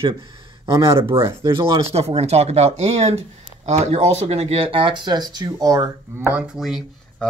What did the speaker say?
I'm out of breath. There's a lot of stuff we're going to talk about, and you're also going to get access to our monthly